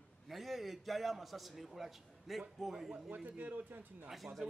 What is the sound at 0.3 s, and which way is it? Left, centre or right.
A man's voice, centre.